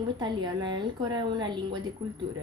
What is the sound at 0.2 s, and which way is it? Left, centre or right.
A woman's voice, centre.